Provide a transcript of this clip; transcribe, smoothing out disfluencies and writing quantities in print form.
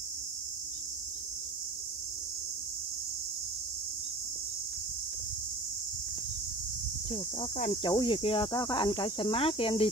Chưa có cái anh chủ gì kia, có cái anh cải xe má kia anh đi.